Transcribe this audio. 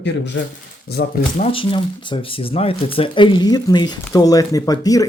Вже за призначенням, це всі знаєте, це елітний туалетний папір.